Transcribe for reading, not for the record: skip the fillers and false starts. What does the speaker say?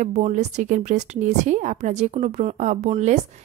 Boneless chicken breast নিয়েছি। আপনারা যে কোনো বোনলেস।